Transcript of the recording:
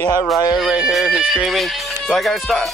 We have Raya right here who's screaming. So I got to start.